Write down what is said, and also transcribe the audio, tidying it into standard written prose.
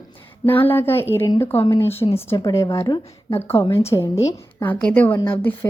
నాలాగా ఈ రెండు కాంబినేషన్ ఇష్టపడేవారు నాకు కామెంట్ చేయండి. నాకైతే one of the